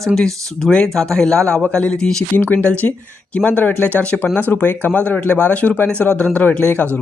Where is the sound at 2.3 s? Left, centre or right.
Left.